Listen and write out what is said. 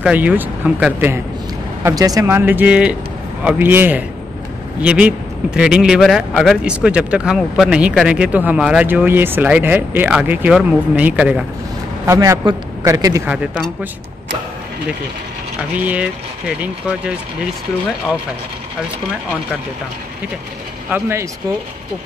का यूज हम करते हैं। अब जैसे मान लीजिए अब ये है, ये भी थ्रेडिंग लीवर है। अगर इसको जब तक हम ऊपर नहीं करेंगे तो हमारा जो ये स्लाइड है ये आगे की ओर मूव नहीं करेगा। अब मैं आपको करके दिखा देता हूँ कुछ। देखिए अभी ये थ्रेडिंग को जो लीड स्क्रू है ऑफ है, अब इसको मैं ऑन कर देता हूँ, ठीक है। अब मैं इसको